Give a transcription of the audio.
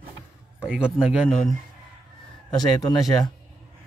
Paikot na ganun. Tapos eto na siya.